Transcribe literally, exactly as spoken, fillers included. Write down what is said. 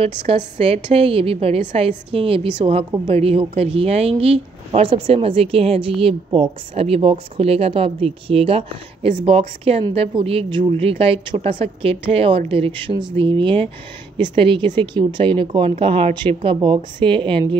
का सेट है, ये भी बड़े साइज़ की हैं, ये भी सोहा को बड़ी होकर ही आएंगी। और सबसे मज़े के हैं जी ये बॉक्स। अब ये बॉक्स खुलेगा तो आप देखिएगा, इस बॉक्स के अंदर पूरी एक ज्वेलरी का एक छोटा सा किट है और डायरेक्शंस दी हुई हैं। इस तरीके से क्यूट सा यूनिकॉर्न का हार्ट शेप का बॉक्स है एंड ये।